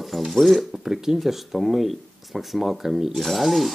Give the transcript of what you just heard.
Вы прикиньте, что мы с максималками играли.